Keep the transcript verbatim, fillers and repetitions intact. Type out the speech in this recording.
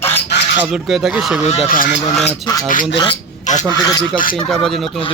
Upload করে থাকি, সেগুলো দেখা আমন্ত্রণ জানাচ্ছি। আর বন্ধুরা, এখন থেকে বিকাল তিনটা বাজে নতুন নতুন।